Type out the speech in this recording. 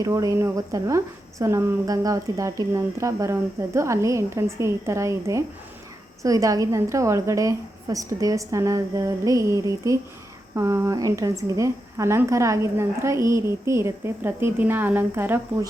Road ಏನು ಹೋಗುತ್ತಲ್ವ, so ನಮ್ಮ ಗಂಗಾವತಿ ದಾಟಿದ ನಂತರ ಬರೋವಂಥದ್ದು. ಅಲ್ಲಿ ಎಂಟ್ರೆನ್ಸ್ಗೆ ಈ ಥರ ಇದೆ. ಸೊ ಇದಾಗಿದ ನಂತರ ಒಳಗಡೆ ಫಸ್ಟ್ ದೇವಸ್ಥಾನದಲ್ಲಿ ಈ ರೀತಿ ಎಂಟ್ರೆನ್ಸ್ಗಿದೆ. ಅಲಂಕಾರ ಆಗಿದ ನಂತರ ಈ ರೀತಿ ಇರುತ್ತೆ. ಪ್ರತಿದಿನ ಅಲಂಕಾರ ಪೂಜೆ.